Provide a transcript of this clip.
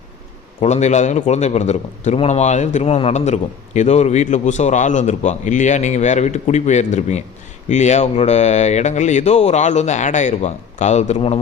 குழந்தை இல்லாதவங்களுக்கு குழந்தை பிறந்திருக்கும். திருமணமாகாதவங்களுக்கு திருமணம் நடந்திருக்கும். ஏதோ ஒரு வீட்டில் புதுசாக ஒரு ஆள் வந்திருப்பாங்க. இல்லையா நீங்கள் வேறு வீட்டுக்கு குடி போயிருந்திருப்பீங்க. இல்லையா உங்களோட இடங்கள்ல ஏதோ ஒரு ஆள் வந்து ஆட் ஆகிருப்பாங்க. காதல் திருமணமோ.